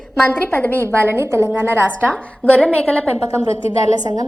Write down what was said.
మంత్రి పదవి ఇవ్వాలని తెలంగాణ రాష్ట్ర గొర్రె మేకల పెంపకం వృత్తిదారుల సంఘం.